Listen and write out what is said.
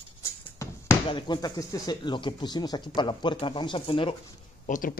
Haga de cuenta que este es lo que pusimos aquí para la puerta. Vamos a poner otro.